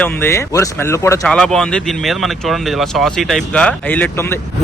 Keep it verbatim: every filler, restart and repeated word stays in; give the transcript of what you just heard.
ఉంది. ఓ స్మెల్ కూడా చాలా బాగుంది. దీని మీద మనకి చూడండి, ఇలా సాసీ టైప్ గా హైలైట్ ఉంది.